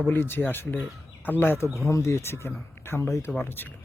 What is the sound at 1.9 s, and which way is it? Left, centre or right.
Speech, left.